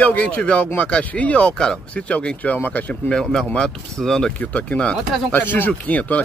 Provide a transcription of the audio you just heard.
Se alguém tiver alguma caixinha, ó, cara, se alguém tiver uma caixinha pra me arrumar, tô precisando aqui, tô aqui na Tijuquinha, tô na